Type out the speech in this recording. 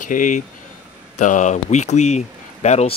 The weekly battle.